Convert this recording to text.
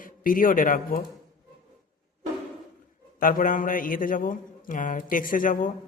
পিরিয়ডে রাখবো। তারপরে আমরা ইয়েতে যাব, টেক্সে যাব।